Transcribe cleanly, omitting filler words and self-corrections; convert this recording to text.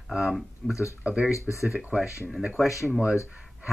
with a very specific question. And the question was,